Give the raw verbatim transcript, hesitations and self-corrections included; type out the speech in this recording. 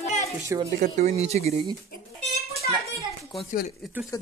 खुशी वाली करते हुए नीचे गिरेगी। कौन सी वाली? तो इसका।